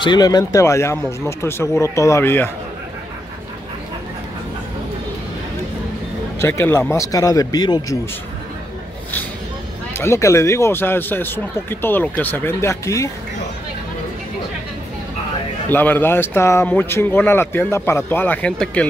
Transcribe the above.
Posiblemente vayamos, no estoy seguro todavía. Chequen la máscara de Beetlejuice. Es lo que le digo, o sea, es un poquito de lo que se vende aquí. La verdad está muy chingona la tienda para toda la gente que